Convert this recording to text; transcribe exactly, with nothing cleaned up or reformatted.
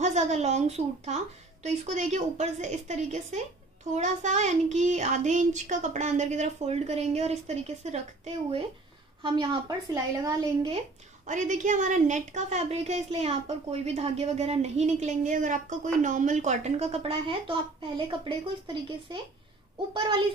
बहुत ज़्यादा long suit था। तो इसको देखिए ऊपर से इस तरीके से थोड़ा सा यानी कि आधे इंच का कपड़ा अंदर की तरफ फोल्ड करेंगे और इस तरीके से रखते हुए हम यहाँ पर सिलाई लगा लेंगे। और ये देखिए हमारा नेट का फैब्रिक है, इसलिए यहाँ पर कोई भी धागे वगैरह नहीं निकलेंगे। अगर आपका कोई नॉर्मल कॉटन का कपड़ा है तो आप पहले कपड़े को इस तरीके से ऊपर वाली।